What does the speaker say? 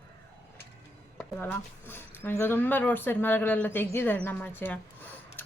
ಅಲ್ಲ, ಈಗ ತುಂಬ ರೋಡ್ ಸೈಡ್ ಮರಗಳೆಲ್ಲ ತೆಗೆದಿದ್ದಾರೆ ನಮ್ಮಾಚೆ.